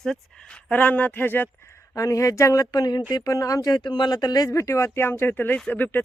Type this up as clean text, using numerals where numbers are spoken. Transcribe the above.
असंच रानात ह्याच्यात आणि ह्या जंगलात पण हिंडते, पण आमच्या इथं मला तर लईच भीती वाटते. आमच्या इथं लईच बिबट्या.